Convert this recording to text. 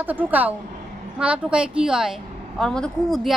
তো টুকাও, মালা টুকায় কি হয়, ওর মধ্যে কুবুদ্ধি।